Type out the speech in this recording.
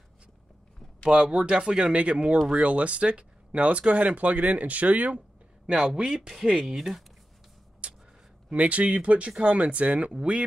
But we're definitely going to make it more realistic. Now let's go ahead and plug it in and show you. Now we paid, make sure you put your comments in. We